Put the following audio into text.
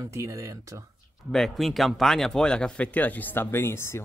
Dentro. Beh, qui in Campania poi la caffettiera ci sta benissimo.